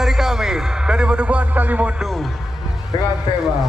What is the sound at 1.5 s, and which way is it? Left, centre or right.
Music, right.